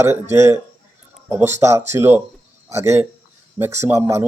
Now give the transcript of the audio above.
যে অবস্থা ছিল আগে, ম্যাক্সিমাম মানুষ।